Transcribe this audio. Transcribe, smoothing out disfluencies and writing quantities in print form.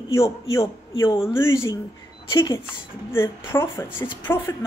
You're losing tickets, the profits. It's profit.